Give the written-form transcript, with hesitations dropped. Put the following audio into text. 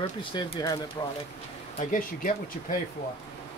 Burpee stands behind their product. I guess you get what you pay for.